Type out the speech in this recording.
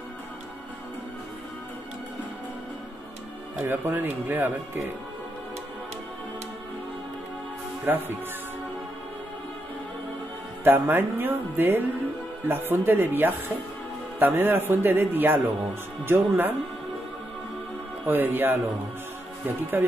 Ahí voy a poner en inglés a ver qué. Graphics. Tamaño de la fuente de viaje. Tamaño de la fuente de diálogos. Journal o de diálogos. Y aquí que había.